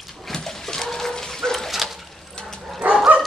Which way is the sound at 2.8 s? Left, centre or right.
Right.